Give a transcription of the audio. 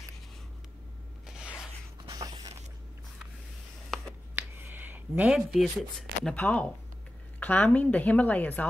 Ned visits Nepal, climbing the Himalayas.